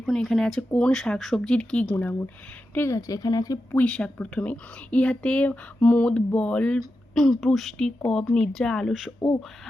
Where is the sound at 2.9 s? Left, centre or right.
Left.